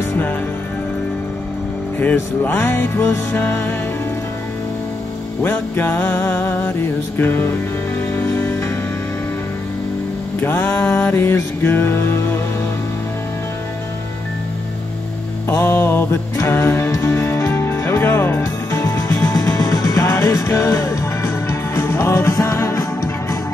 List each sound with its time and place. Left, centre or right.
2.4 s music: left
5.4 s music: left
10.4 s music: left
15.6 s music: left
18.8 s music: left